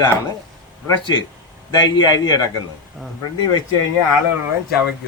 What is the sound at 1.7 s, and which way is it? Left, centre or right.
Speech, left.